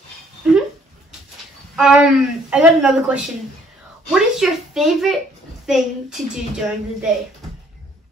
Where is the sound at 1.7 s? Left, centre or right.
Centre.